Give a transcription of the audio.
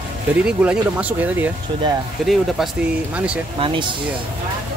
Jadi ini gulanya udah masuk ya tadi ya? Sudah. Jadi udah pasti manis ya? Manis. Iya.